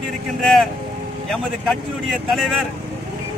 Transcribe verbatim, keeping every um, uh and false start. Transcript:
இருக்கின்ற எமது கட்சியுடைய தலைவர்.